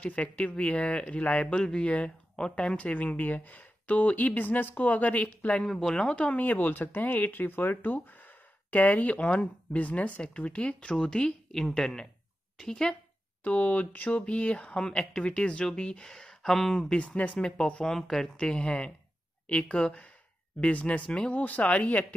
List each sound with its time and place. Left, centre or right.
0.0 s speech: left
2.9 s speech: left
5.8 s speech: centre
6.1 s speech: left
6.4 s speech: left
7.0 s speech: left; by 12.9 s centre
13.4 s speech: left; by 16.8 s centre
16.9 s speech: left
17.8 s speech: centre
18.3 s speech: left
20.6 s speech: left